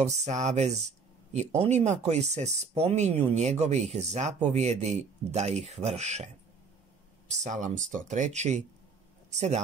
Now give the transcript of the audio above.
Savez i onima koji se spominju njegovih zapovjedi da ih vrše. Psalam 103.,